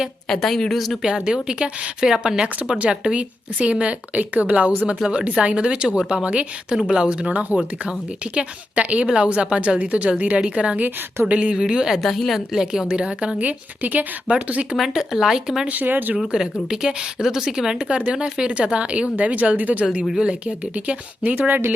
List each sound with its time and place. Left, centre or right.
0.3 s a woman's voice: centre
1.0 s a woman's voice: centre
8.4 s a woman's voice: right
12.0 s a woman's voice: centre
12.5 s speech: centre
12.9 s a woman's voice: right
13.4 s a woman's voice: right
14.9 s speech: centre
15.7 s speech: right
16.3 s speech: centre
17.8 s a woman's voice: right
19.8 s a woman's voice: right
20.7 s a woman's voice: right